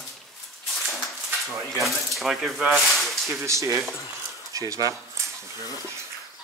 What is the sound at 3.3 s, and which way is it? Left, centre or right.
Speech, right.